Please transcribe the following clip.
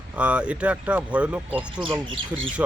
এটা একটা ভয়ানক কষ্ট এবং দুঃখের বিষয়।